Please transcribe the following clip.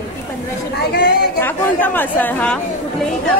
हा कोणता मासा आहे हा? कुठलेही.